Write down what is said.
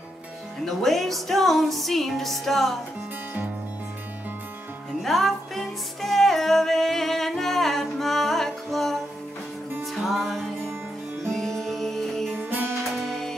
And the waves don't seem to stop. And I've been staring at my clock, and time remains.